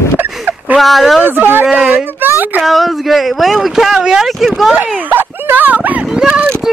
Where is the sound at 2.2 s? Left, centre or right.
Right.